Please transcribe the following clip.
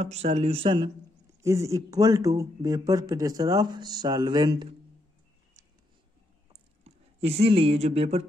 Of solution is equal to vapour pressure of solvent. इसीलिए जो vapour